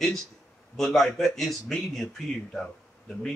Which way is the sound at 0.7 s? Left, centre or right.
Centre.